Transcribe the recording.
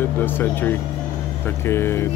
The century تک۔